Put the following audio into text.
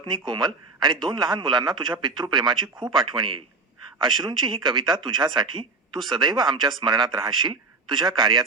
पत्नी कोमल आणि दोन लहान मुलांना तुझ्या पितृप्रेमाची खूप आठवण येईल. अश्रूंची ही कविता तुझ्यासाठी. तू सदैव आमच्या स्मरणात राहशील. तुझ्या कार्याचा.